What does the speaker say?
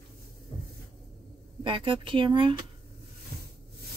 Backup camera.